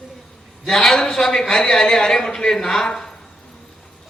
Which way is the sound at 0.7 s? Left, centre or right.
Centre.